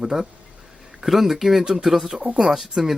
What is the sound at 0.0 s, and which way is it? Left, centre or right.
Speech, centre.